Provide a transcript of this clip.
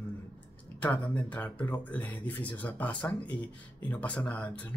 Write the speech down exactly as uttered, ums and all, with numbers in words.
Tratan de entrar, pero les es difícil, o sea, pasan y, y no pasa nada. Entonces.